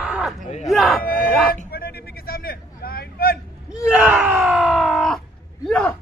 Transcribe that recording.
बड़े डिब्बी के सामने लाइन बंद।